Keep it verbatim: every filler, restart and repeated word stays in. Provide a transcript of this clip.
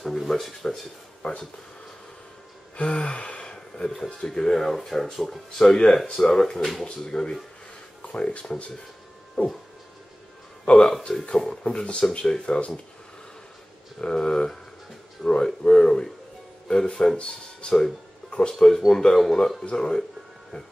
Going to be the most expensive item. Air defense do good. Yeah, I'll carry on talking. So yeah, so I reckon the mortars are going to be quite expensive. Oh, oh, that'll do. Come on, hundred seventy-eight thousand. Uh, right, where are we? Air defense. So crossbows, one down, one up. Is that right? Yeah.